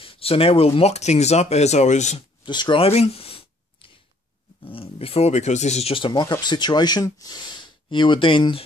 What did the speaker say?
So now we'll mock things up as I was describing before, because this is just a mock-up situation. You would then